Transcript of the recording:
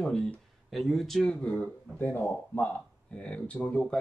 上に YouTube での、うちの業界。